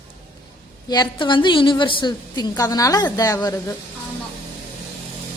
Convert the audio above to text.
Earth வந்து universal thing, அதனால த வருது. ஆமா.